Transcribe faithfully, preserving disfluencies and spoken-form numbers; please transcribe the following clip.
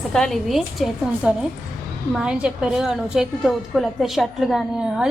ఉతకాలి ఇవి చేతులతోనే. మా ఆయన చెప్పారు, నువ్వు చేతులతో ఉతుకు, లేకపోతే షర్ట్లు కానీ.